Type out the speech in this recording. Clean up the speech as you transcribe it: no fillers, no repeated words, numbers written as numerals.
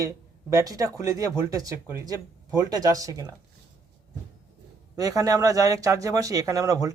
ব্যাটারিটা খুলে দিয়ে ভোল্টেজ চেক করি যে ভোল্টেজ আসছে কিনা। তো এখানে আমরা ডাইরেক্ট চার্জে বসি, এখানে আমরা ভোল্টেজ।